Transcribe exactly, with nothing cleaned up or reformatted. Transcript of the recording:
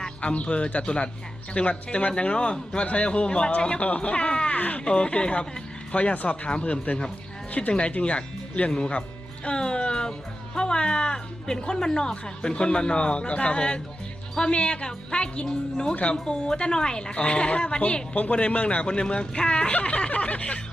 อำเภอจตุรัส ค่ะ จังหวัดจังหวัดหยังเนาะจังหวัดชัยภูมิ จังหวัดชัยภูมิค่ะ โอเคครับขออยากสอบถามเพิ่มเติมครับ คิดจังไหนจึงอยากเลี้ยงหนูครับ เออเพราะว่าเป็นคนบ้านนอกค่ะ เป็นคนบ้านนอก แล้วก็ ครับผม พ่อแม่กับพากินหนู ครับ กินปูแต่หน่อยล่ะ อ๋อ ค่ะวัน ผม นี้ ผมคนในเมืองนะคนในเมือง ค่ะ